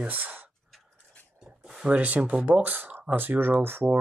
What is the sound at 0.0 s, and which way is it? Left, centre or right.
Speech, right.